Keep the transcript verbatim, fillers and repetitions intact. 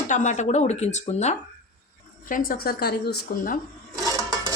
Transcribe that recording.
టమాటా కూడా ఉడికించుకుందాం. ఫ్రెండ్స్, ఒకసారి కర్రీ చూసుకుందాం.